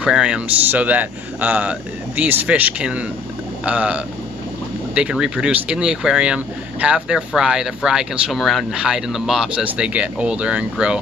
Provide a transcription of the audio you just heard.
Aquariums so that these fish can reproduce in the aquarium, have their fry. The fry can swim around and hide in the mops as they get older and grow.